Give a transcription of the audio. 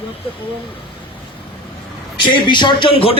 সেই বিসর্জন ঘটে।